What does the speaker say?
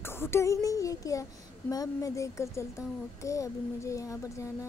टूटा ही नहीं है क्या? मैप में देख कर चलता हूँ। ओके अभी मुझे यहाँ पर जाना।